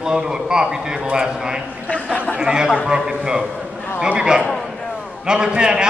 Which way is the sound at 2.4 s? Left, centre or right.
Centre.